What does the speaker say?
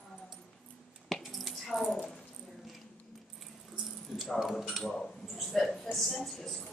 Tile work there. The tile work as well, interesting. But Placencia.